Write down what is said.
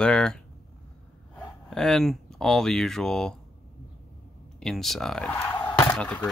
There, and all the usual inside. Not the great.